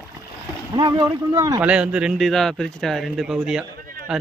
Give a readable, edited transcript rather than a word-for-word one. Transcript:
வலையை வந்து ரெண்டு இதாக பிரிச்சுட்டா, ரெண்டு பகுதியாக. அது.